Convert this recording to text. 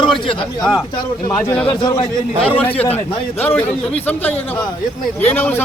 दरवर्षी येतात. हा, हे माजी नगरसेवक आहेत त्यांनी. दरवर्षी येतात. दरवर्षी तुम्ही समजा ये ना. येत नाही. ये ना.